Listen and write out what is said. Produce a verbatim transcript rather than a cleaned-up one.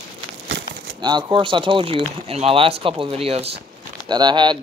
Now, of course, I told you in my last couple of videos that I had